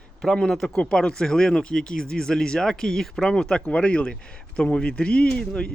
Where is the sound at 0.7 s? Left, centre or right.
Centre.